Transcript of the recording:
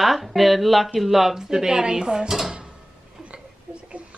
Lucky loves the babies. Okay, for a second.